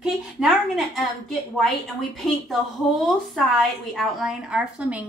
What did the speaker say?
Okay, now we're gonna get white and we paint the whole side. We outline our flamingo.